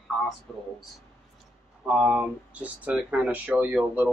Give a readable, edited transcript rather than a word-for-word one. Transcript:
Hospitals. Just to kind of show you a little.